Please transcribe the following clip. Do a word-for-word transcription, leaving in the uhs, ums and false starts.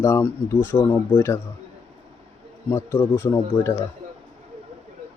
দাম দুশো নব্বই টাকা, মাত্র দুশো নব্বই টাকা।